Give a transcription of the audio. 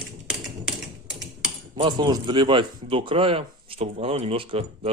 Масло нужно доливать до края, чтобы оно немножко